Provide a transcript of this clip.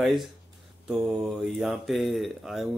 Guys तो यहाँ पे आया हूँ।